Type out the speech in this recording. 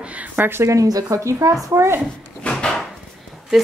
We're actually gonna use a cookie press for it. This